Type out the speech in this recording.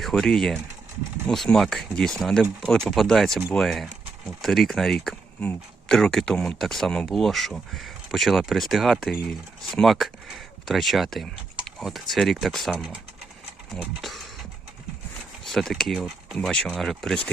Хворіє. Ну, смак дійсно, але попадається, буває от рік на рік. 3 роки тому так само було, що почала перестигати і смак втрачати. От цей рік так само. От, все-таки, от, бачимо, вона вже перестигає.